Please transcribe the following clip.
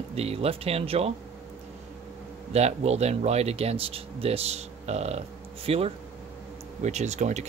The left-hand jaw, that will then ride against this feeler, which is going to